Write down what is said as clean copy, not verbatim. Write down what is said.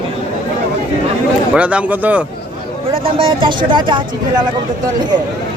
ওটার দাম কত? ওটার দাম ভাই 400 টাকা চাচ্ছি, খেলা কবুতর তোর লেগে।